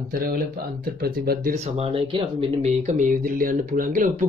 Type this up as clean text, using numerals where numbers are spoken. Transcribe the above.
අන්තරවල අන්තර් ප්‍රතිබද්ධයට සමානයි කියලා අපි මෙන්න මේක මේ විදිහට ලියන්න පුළුවන් කියලා ඔප්පු.